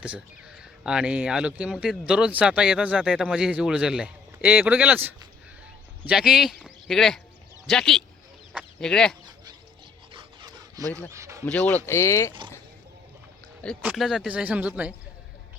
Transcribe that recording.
तसं. आणि आलो की मग ते दररोज जाता येता जाता येता माझी ह्याची ओळख झालेली आहे. ए, कुठे गेलाच जॅकी? इकडे जॅकी, इकडे. बघितलं म्हणजे ओळख. ए, अरे, कुठल्या जातीचं आहे समजत नाही.